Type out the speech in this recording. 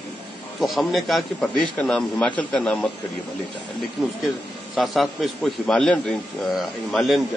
तो हमने कहा कि प्रदेश का नाम हिमाचल का नाम मत करिए भले चाहे, लेकिन उसके साथ साथ में इसको हिमालयन रेंज, Himalayan.